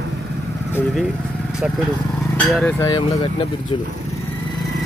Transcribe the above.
ఇది కట్టుడు టీఆర్ఎస్ హయాంలో కట్టిన బ్రిడ్జులు.